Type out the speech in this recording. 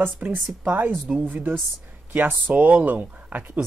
As principais dúvidas que assolam os